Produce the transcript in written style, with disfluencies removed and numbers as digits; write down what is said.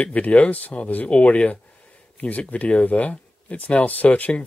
Videos. Oh, there's already a music video there. It's now searching.